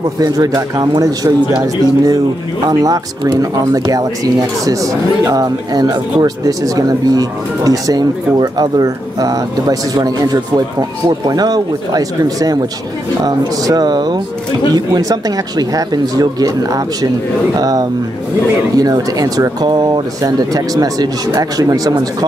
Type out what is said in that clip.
With Phandroid.com, wanted to show you guys the new unlock screen on the Galaxy Nexus, and of course this is going to be the same for other devices running Android 4.0 with Ice Cream Sandwich. When something actually happens, you'll get an option, you know, to answer a call, to send a text message. Actually, when someone's